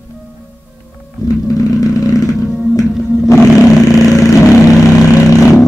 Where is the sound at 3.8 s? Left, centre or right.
Left.